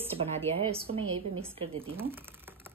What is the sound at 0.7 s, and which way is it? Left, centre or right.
A woman's voice, centre.